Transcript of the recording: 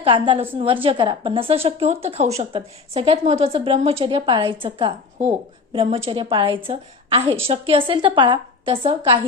कांदा लसूण वर्ज्य करा, पण नसं शक्य होत तर खाऊ शकतात. सगळ्यात महत्त्वाचं, ब्रह्मचर्य पाळायचं का? हो, ब्रह्मचर्य पाळायचं आहे. शक्य असेल तर पाळा, तसं काही.